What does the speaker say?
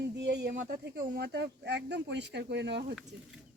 দিয়ে এ মাথা থেকে ও মাথা একদম পরিষ্কার করে নেওয়া হচ্ছে।